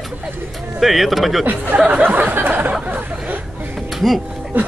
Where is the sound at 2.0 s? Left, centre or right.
Right.